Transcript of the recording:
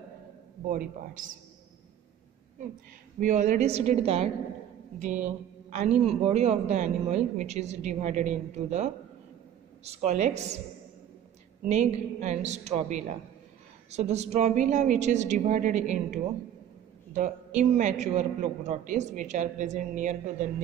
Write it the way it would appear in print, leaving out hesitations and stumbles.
Body parts. We already studied that the body of the animal, which is divided into the scolex, neck and strobila. So the strobila, which is divided into the immature proglottids, which are present near to the